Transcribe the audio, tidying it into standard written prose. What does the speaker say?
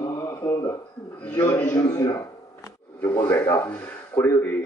そうだ。非常に純粋な。旅行税がこれより。